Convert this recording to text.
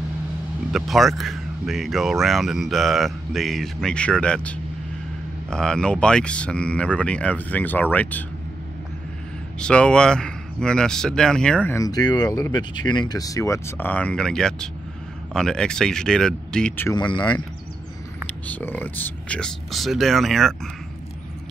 The park, they go around and they make sure that no bikes and everything's all right. So I'm gonna sit down here and do a little bit of tuning to see what I'm gonna get on the XHDATA D219. So let's just sit down here.